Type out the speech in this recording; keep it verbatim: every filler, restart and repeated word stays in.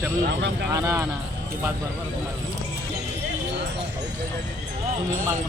हा ना, हा ना, ती बात बरोबर आहे तुम्हाला. तुम्ही माग.